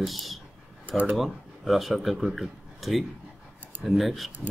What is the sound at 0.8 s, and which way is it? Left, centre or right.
Speech, right.